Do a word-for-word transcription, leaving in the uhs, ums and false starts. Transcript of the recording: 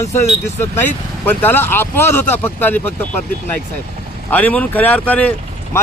माणसं दिसत नाहीत, पण त्याला अपवाद होता फक्त आणि फक्त प्रदीप नाईक साहेब. आणि म्हणून खऱ्या अर्थाने.